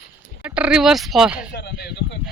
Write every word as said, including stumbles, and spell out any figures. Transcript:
Water reverse fall.